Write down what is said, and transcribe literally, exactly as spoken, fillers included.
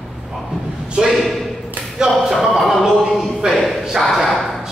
好，所以要想办法让 loading effect 下降。